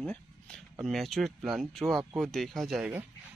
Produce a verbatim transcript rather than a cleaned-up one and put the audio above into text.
में। और matured plant जो आपको देखा जाएगा।